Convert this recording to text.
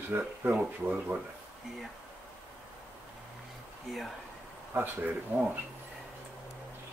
That Phillips was, wasn't it? Yeah. Yeah. I said it once.